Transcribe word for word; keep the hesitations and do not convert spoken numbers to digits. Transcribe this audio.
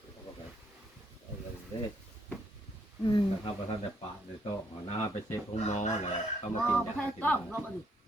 เขาก็เอาเลยเด้ อืม แต่ถ้าประทันแต่ปะได้ต้องเอาหน้าไปเช็คของหมอเลยเขามากินยา บ่ใช่ต้องเราก็ดิ